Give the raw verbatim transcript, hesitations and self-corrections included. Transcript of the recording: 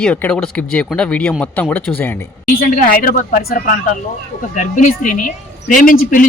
ఎక్కడ కూడా స్కిప్ చేయకుండా వీడియో మొత్తం కూడా చూసేయండి. రీసెంట్ గా హైదరాబాద్ పరిసర ప్రాంతాల్లో ఒక గర్భిణీ స్త్రీని ప్రేమించి పెళ్లి.